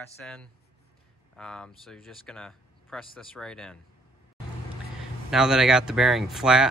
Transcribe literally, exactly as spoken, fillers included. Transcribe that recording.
Press in. Um, so you're just gonna press this right in. Now that I got the bearing flat,